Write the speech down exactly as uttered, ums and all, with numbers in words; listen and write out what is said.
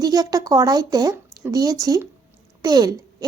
এদিকে একটা কড়াইতে দিয়েছি তেল।